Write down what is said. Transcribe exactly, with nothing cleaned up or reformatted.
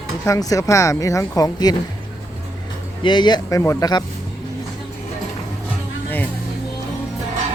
มีทั้งเสื้อผ้ามีทั้งของกิน เยอะแยะไปหมดนะครับ นี่